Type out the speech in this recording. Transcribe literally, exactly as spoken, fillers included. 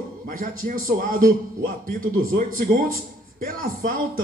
Mas já tinha soado o apito dos oito segundos pela falta.